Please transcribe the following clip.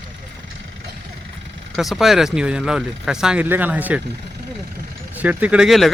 कसं पायऱ्याच नियोजन लावले? काय सांगितले का नाही शेटने? शेट तिकडे गेले.